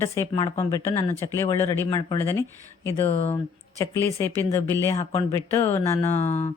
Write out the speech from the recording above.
Shape ಮಾಡ್ಕೊಂಡ್ಬಿಟ್ಟು ನಾನು chakli ಒಳ್ಳು ready ಮಾಡ್ಕೊಂಡಿದ್ದೀನಿ. ಇದು ಚಕ್ಲಿ ಸೇಪಿಂದು ಬಿಲ್ಲೆ ಹಾಕ್ಕೊಂಡ್ಬಿಟ್ಟು ನಾನು.